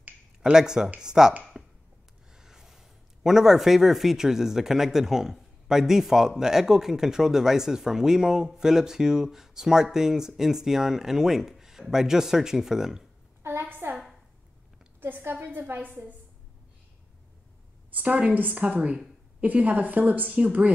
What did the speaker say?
Alexa, stop. One of our favorite features is the connected home. By default, the Echo can control devices from Wemo, Philips Hue, SmartThings, Insteon, and Wink by just searching for them. Alexa, discover devices. Starting discovery. If you have a Philips Hue Bridge,